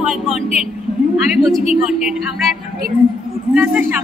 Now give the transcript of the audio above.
হয় কন্টেন্ট, আমি বলছি কি কন্টেন্ট। আমরা এখন ঠিক ফুড প্লাজার সামনে।